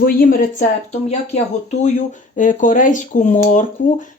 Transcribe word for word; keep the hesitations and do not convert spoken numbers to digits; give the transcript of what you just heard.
Своїм рецептом, як я готую корейську моркву.